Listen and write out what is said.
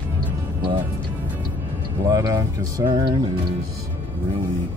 But Blood on Kasserine is really